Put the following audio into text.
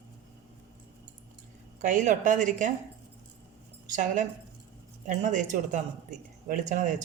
കയ്യിലൊട്ടാതിരിക്കാൻ ശകലം എണ്ണ തേച്ച് കൊടുത്താൽ മതി, വെളിച്ചെണ്ണ തേച്ച്.